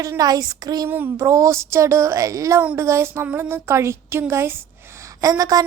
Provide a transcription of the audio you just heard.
ഐസ്ക്രീമും ബ്രോസ്റ്റഡ് എല്ലാം ഉണ്ട് ഗൈസ്. നമ്മളിന്ന് കഴിക്കും ഗൈസ്. എന്നൊക്കെ.